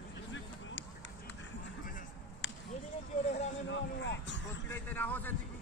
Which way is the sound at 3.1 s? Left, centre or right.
Left.